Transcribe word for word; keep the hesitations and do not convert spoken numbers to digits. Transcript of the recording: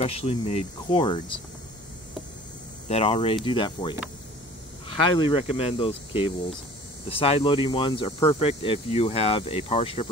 Specially made cords that already do that for you. Highly recommend those cables. The side loading ones are perfect if you have a power strip.